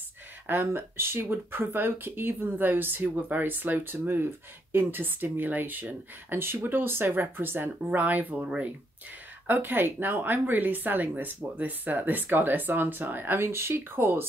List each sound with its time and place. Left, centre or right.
0.7 s speech: right; by 8.7 s centre
9.5 s speech: right